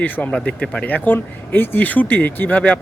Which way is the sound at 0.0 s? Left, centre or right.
Left.